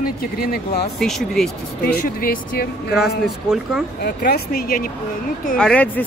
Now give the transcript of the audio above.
Тигриный глаз. 1200 стоит. 1200. Красный сколько? Красный я не... Ну, то А Red.